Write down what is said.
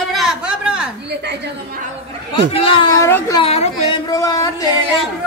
¿Puedo probar? Y le está echando más agua para que... Claro, claro, pueden probar.